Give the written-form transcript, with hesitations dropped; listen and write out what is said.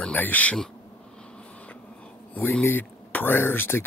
Nation. We need prayers to